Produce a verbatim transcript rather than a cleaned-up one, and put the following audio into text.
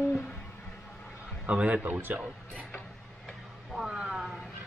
旁边在抖脚。哇。